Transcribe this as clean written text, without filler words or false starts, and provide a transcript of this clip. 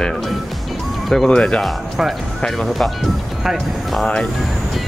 ということで、じゃあ、はい、帰りましょうか。はい。はい。